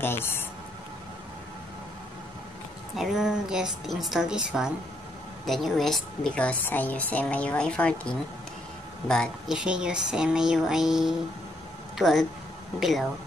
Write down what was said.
Guys, I will just install this one, the newest, because I use MIUI 14. But if you use MIUI 12 below,